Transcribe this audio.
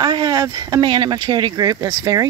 I have a man in my charity group that's very